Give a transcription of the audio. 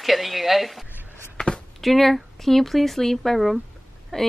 Kidding, you guys. Junior, can you please leave my room? I